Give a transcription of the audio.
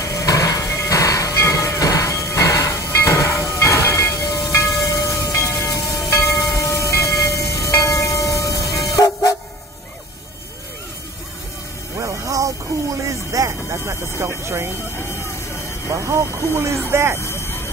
Well, how cool is that? That's not the skunk train. But how cool is that?